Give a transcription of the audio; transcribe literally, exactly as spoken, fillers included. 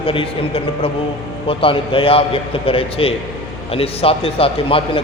કરીશ, એમ કરીને પ્રભુ પોતાની દયા વ્યક્ત કરે છે. અને સાથે સાથે માથ્થીના.